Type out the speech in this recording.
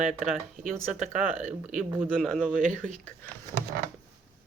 І оце така і буду на Новий рік.